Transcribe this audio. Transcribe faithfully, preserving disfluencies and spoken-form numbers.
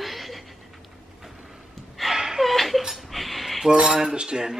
Well, I understand.